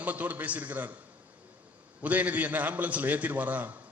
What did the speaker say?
வன்மத்தோடு பேசியிருக்கிறார். உதயநிதி என்ன ஆம்புலன்ஸ்ல ஏத்திடுவாரா?